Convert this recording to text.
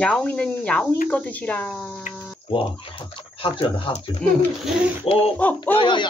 야옹이는 야옹이 거 드시라. 와, 학지한다, 학지. 야야야.